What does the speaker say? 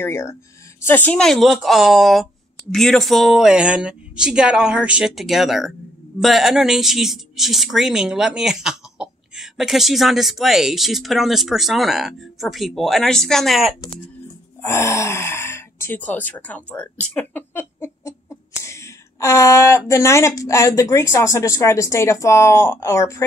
So she may look all beautiful and she got all her shit together, but underneath she's screaming, let me out, because she's on display. She's put on this persona for people. And I just found that too close for comfort. The Greeks also described the state of fall or